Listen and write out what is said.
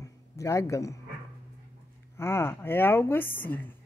Dragão. Ah, é algo assim.